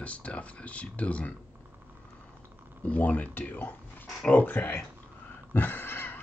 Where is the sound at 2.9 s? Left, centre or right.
Left.